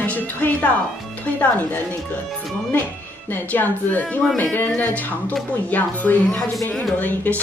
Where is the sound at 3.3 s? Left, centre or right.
Left.